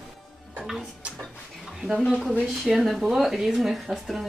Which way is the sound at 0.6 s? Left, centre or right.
Centre.